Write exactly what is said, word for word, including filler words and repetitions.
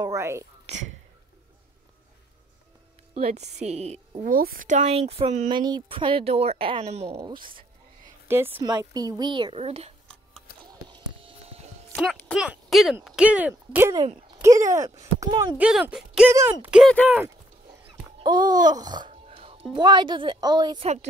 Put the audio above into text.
Alright. Let's see. Wolf dying from many predator animals. This might be weird. Come on, come on, get him, get him, get him, get him. Come on, get him, get him, get him. Oh, why does it always have to